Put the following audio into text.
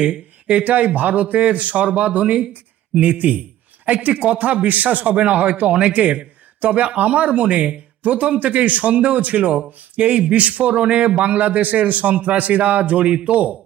এটাই ভারতের সর্বাধুনিক নীতি। একটি কথা বিশ্বাস হবে না হয়তো অনেকের, তবে আমার মনে প্রথম থেকেই সন্দেহ ছিল এই বিস্ফোরণে বাংলাদেশের সন্ত্রাসীরা জড়িত।